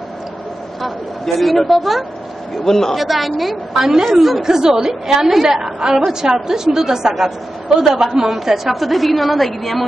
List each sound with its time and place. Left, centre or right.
1.3 s a man's voice: centre
1.7 s a woman's voice: centre
2.5 s a man's voice: centre
2.9 s a woman's voice: centre
4.4 s a woman's voice: centre